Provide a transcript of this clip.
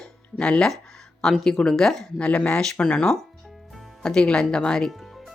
நல்லா அமுத்தி கொடுங்க. நல்லா மேஷ் பண்ணணும். பார்த்திங்களா, இந்த மாதிரி.